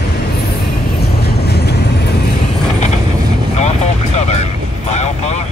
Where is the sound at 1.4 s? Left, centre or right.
Left.